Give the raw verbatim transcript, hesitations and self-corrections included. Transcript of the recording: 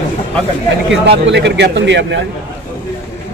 किस बात को लेकर ज्ञापन दिया आपने आज?